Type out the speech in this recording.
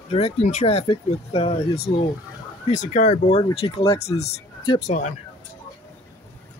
Directing traffic with his little piece of cardboard, which he collects his tips on.